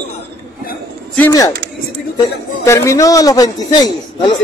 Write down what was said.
Sí, mira, terminó a los 26.